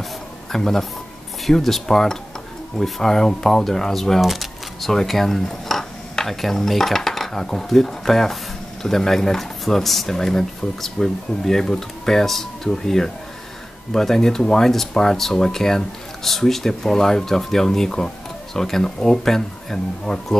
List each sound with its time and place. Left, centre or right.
0.5 s speech: centre